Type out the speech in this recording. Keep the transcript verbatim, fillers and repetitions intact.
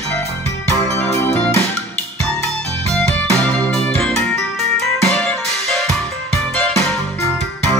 (no speech)